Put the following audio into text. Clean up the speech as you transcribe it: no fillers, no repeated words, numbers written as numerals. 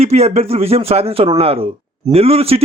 అభ్యర్థులు విజయం సాధించనున్నారు. నెల్లూరు సిటీ.